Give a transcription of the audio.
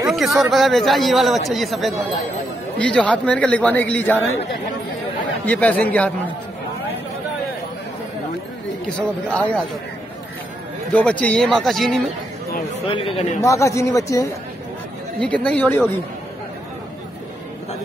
2100 रुपये का बेचा ये वाला बच्चा, ये सफेद वाला, ये जो हाथ में इनका लिखवाने के लिए जा रहे हैं, ये पैसे इनके हाथ में। 2100 का आगे आ जाओ। दो बच्चे ये माँ का चीनी में, माँ का चीनी बच्चे हैं। ये कितने की जोड़ी होगी?